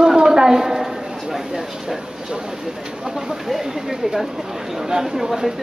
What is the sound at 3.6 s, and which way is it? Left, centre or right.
Speech, centre.